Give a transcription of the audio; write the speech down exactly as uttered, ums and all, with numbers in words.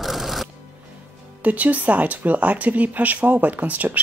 The two sides will actively push forward construction.